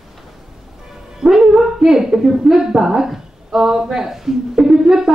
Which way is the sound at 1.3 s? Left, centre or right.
Centre.